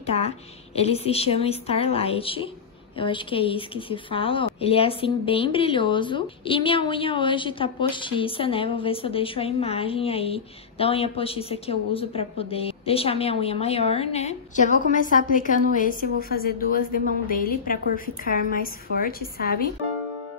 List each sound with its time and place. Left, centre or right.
0.0 s a woman's voice: left